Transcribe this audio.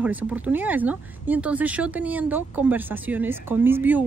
Mejores oportunidades, ¿no? Y entonces yo teniendo conversaciones con mis viewers,